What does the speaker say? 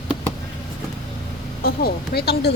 โอ้โห ไม่ต้องดึง